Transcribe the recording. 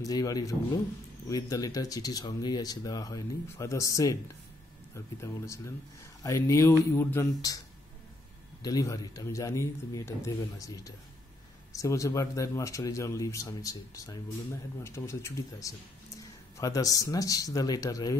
যেই বাড়ি ঢুকলো, with the letter, চিঠি সঙ্গেই আছে, দেওয়া হয়নি। ফাদার সেড, তার পিতা বলেছিলেন, "I knew you wouldn't deliver it." আমি জানি তুমি এটা দেবে না চিঠিটা। সে বলছে, "But the headmaster is on leave," Swami said. স্বামী বললেন, না, হেডমাস্টার মশাই ছুটিতে আছেন। Father snatched the letter.